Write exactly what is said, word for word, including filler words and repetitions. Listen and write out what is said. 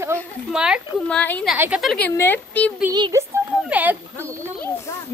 Mark, kumain na. Ay, ka talaga yung Meti B. Gusto mo Meti?